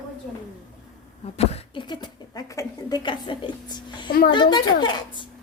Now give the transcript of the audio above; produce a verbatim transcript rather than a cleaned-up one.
아빠가 깨끗하게 닦았는데 가서 했지. 엄마 또 넘쳐. 닦아야지.